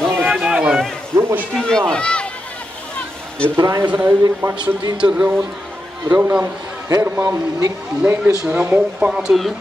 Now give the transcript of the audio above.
Dan de finale. Jongens 10 jaar. Met Brian van Euwijk, Max van Dienten, Ronan, Herman, Nick Leenders, Ramon Pater, Luc.